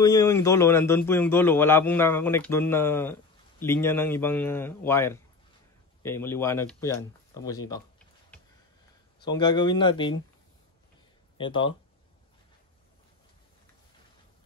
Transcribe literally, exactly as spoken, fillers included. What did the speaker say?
Yung dulo, nandun po yung dulo. Wala pong nakakonect doon na linya ng ibang wire. Okay, maliwanag po yan. Tapos ito. So, ang gagawin natin, ito.